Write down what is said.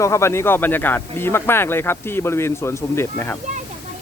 ครับวันนี้ก็บรรยากาศดีมากๆเลยครับที่บริเวณสวนสมเด็จนะครับ